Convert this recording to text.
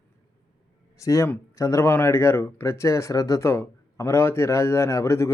CM Chandrababu Naidu గారు ప్రత్యేక శ్రద్ధతో అమరావతి రాజధాని అభివృద్ధి.